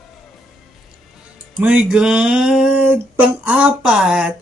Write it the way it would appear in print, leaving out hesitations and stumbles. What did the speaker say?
My God! Pang-apat.